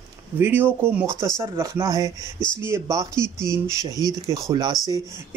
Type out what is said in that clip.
Video को मुख्तसर रखना है, इसलिए बाकी 3 शहीद के खुलासे।